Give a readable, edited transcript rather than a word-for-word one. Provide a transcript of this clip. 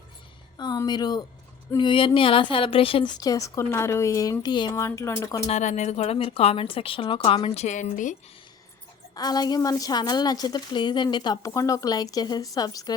మీరు న్యూ ఇయర్ని ఎలా సెలబ్రేషన్స్ చేసుకున్నారు, ఏంటి, ఏం వంటలు వండుకున్నారు అనేది కూడా మీరు కామెంట్ సెక్షన్లో కామెంట్ చేయండి. అలాగే మన ఛానల్ నచ్చితే ప్లీజ్ అండి, తప్పకుండా ఒక లైక్ చేసేసి సబ్స్క్రైబ్.